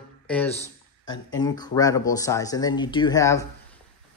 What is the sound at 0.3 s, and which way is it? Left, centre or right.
Speech, centre.